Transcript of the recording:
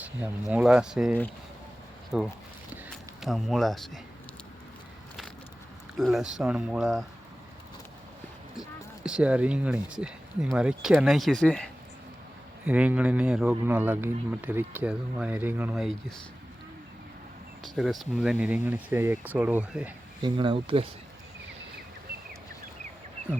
આ મૂળા છે, જો આ મૂળા છે, લસણ, મૂળા. પછી આ રીંગણી છે, એમાં રીખ્યા નાખી છે. રીંગણીને રોગ ન લાગે એના માટે રીખ્યા. તો અહીંયા રીંગણું આવી જશે. સરસ મજાની રીંગણી છે. એક છોડવો છે, રીંગણા ઉતરે છે.